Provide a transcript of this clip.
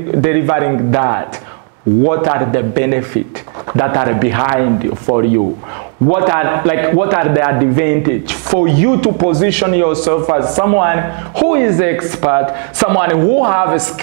Delivering that, what are the benefits that are behind for you? What are the advantage for you to position yourself as someone who is expert, someone who have